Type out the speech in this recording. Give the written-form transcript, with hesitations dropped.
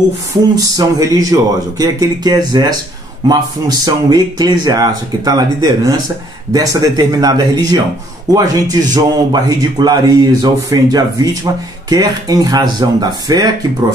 Função religiosa, ok? Aquele que exerce uma função eclesiástica, que está na liderança dessa determinada religião. O agente zomba, ridiculariza, ofende a vítima, quer em razão da fé que